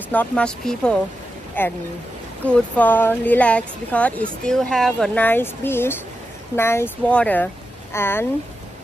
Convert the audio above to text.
Not much people and good for relax because it still have a nice beach, nice water and